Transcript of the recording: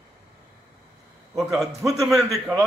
ఒక అద్భుతమైన కళా.